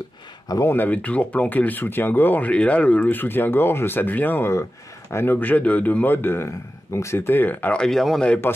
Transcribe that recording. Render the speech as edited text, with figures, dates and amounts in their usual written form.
Avant, on avait toujours planqué le soutien-gorge, et là, le soutien-gorge, ça devient un objet de mode. Donc c'était... Alors évidemment, on n'avait pas